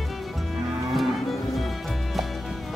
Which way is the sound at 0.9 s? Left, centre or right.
Centre.